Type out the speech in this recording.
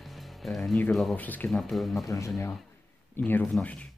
niwelował wszystkie naprężenia i nierówności.